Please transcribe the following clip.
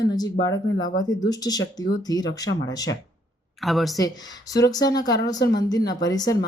નજીક બાળકને લાવવાથી દુષ્ટ શક્તિઓથી રક્ષા મળે છે. આ વર્ષે સુરક્ષાના કારણોસર મંદિરના પરિસરમાં.